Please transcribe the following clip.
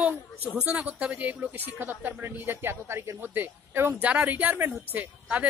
ঘোষণা করতে হবে যে এগুলোকে শিক্ষা দপ্তর আমরা নিয়ে যাচ্ছি এত তারিখের মধ্যে, এবং যারা রিটায়ারমেন্ট হচ্ছে তাদের।